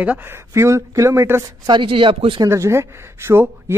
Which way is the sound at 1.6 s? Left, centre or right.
Right.